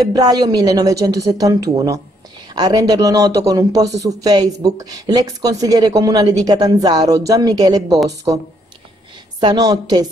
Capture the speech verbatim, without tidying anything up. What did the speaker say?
Febbraio millenovecentosettantuno. A renderlo noto con un post su Facebook l'ex consigliere comunale di Catanzaro Gian Michele Bosco. Stanotte,